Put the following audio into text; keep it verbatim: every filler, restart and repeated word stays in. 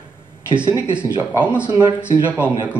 Kesinlikle sincap almasınlar. Sincap almaya akıl